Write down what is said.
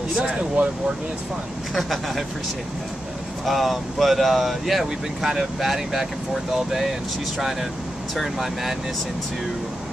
You guys can waterboard me, it's fine. I appreciate that. But yeah, we've been kind of batting back and forth all day, and she's trying to turn my madness into